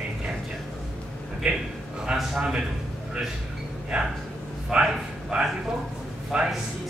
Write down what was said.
Jab, jab. Okay? Ensemble, ya. 5, básico, 5, 6.